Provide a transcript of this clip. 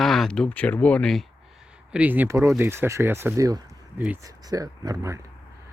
Дуб червоний, різні породи і все, що я садив. Дивіться, все нормально.